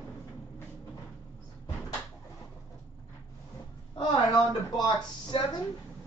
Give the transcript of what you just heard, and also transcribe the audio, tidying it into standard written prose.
All right, on to box 7.